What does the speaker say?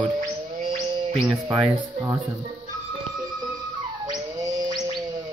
Being a spy is awesome.